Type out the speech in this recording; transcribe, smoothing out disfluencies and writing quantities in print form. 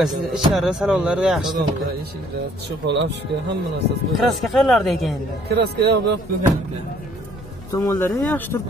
Ichlari, salonlari yaxshi. Salonlar, eshiklar, чехол, обшивка, hamma narsasi. Краска qayerlarda ekan endi? Краска yo'q, bu yoq bo'lgan ekan. Tomonlari ham yaxshi turibdi.